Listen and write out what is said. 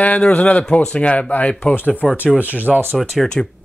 And there was another posting I posted for too, which is also a tier 2.